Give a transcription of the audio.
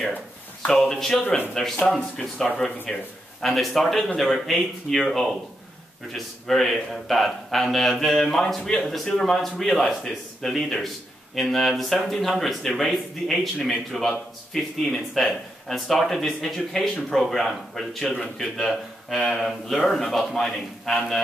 Here. So the children, their sons, could start working here. And they started when they were 8 years old, which is very bad. And the silver mines realized this, the leaders. In the 1700s, they raised the age limit to about 15 instead, and started this education program where the children could learn about mining. And